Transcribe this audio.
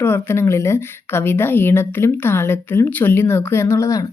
പ്രവർത്തനങ്ങളിൽ കവിത ഈണത്തിലും താളത്തിലും ചൊല്ലി നോക്കുക എന്നുള്ളതാണ്.